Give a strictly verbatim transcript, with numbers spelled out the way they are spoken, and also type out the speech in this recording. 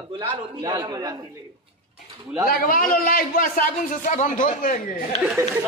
गुलाल होती है, मजा आती है। लगवा लो लाइफ बॉय साबुन से सब हम धो देंगे।